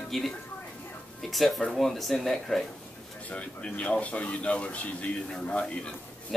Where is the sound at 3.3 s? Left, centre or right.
Left.